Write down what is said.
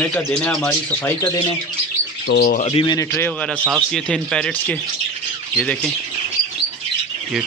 का दिन है, हमारी सफाई का दिन है। तो अभी मैंने ट्रे वगैरह साफ़ किए थे इन पैरेट्स के, ये देखें ये।